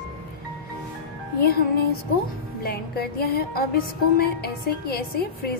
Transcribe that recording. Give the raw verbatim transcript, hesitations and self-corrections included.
ये हमने इसको ब्लेंड कर दिया है। अब इसको मैं ऐसे की ऐसे फ्रीज।